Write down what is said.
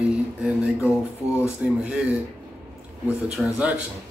And they go full steam ahead with the transaction.